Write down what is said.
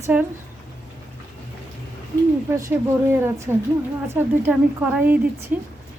আচার, পাশে বড়ইয়ের আচার। আচার দুইটা আমি কড়াইয়ে দিচ্ছি।